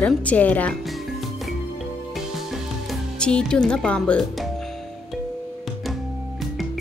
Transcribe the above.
ചേര. ചീറ്റുന്ന പാമ്പ്.